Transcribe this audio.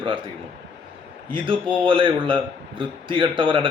പ്രാർത്ഥിക്കുന്നു. ഇതുപോലെയുള്ള വൃത്തികെട്ടവരടക്കം.